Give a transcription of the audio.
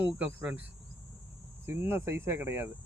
ஊக்கம் ஃப்ரெண்ட்ஸ், சின்ன சைஸே கிடையாது.